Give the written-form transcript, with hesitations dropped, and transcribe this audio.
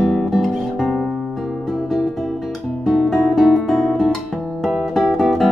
(no speech)